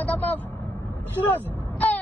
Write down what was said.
Ta movha. Serious?